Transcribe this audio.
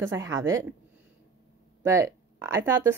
because I have it. But I thought this